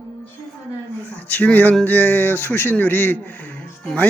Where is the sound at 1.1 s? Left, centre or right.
Left.